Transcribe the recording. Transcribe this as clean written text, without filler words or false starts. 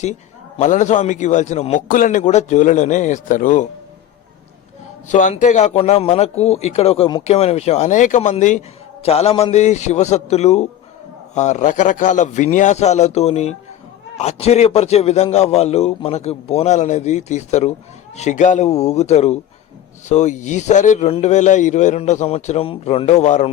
మల్లన్న స్వామికి ఇవ్వాల్సిన మొక్కులన్నీ కూడా జోలెలోనే వేస్తారు. సో అంతేకాకుండా మనకు ఇక్కడ ఒక ముఖ్యమైన విషయం, అనేక మంది చాలామంది శివసత్తులు రకరకాల విన్యాసాలతోని ఆశ్చర్యపరిచే విధంగా వాళ్ళు మనకు బోనాలు అనేది తీస్తారు, షిగాలు ఊగుతారు. సో ఈసారి 2022 సంవత్సరం రెండో వారం.